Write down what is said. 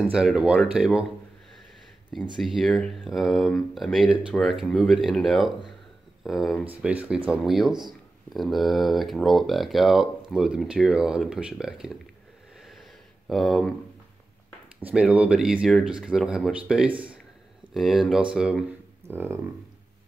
Inside of a water table. You can see here, I made it to where I can move it in and out. So basically it's on wheels, and I can roll it back out, load the material on, and push it back in. It's made it a little bit easier just because I don't have much space, and also